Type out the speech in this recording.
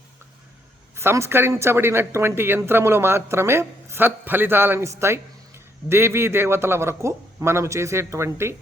సంస్కరించబడినటువంటి యంత్రములు మాత్రమే సత్ఫలితాలను ఇస్తాయి. దేవీ దేవతల వరకు మనం చేసేటువంటి.